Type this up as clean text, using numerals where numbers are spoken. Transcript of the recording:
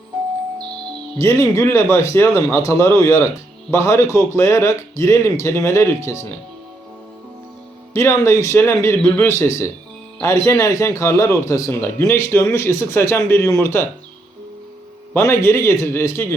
Gelin gülle başlayalım atalara uyarak, baharı koklayarak girelim kelimeler ülkesine. Bir anda yükselen bir bülbül sesi, erken erken karlar ortasında güneş dönmüş ısık saçan bir yumurta. Bana geri getirir eski gün.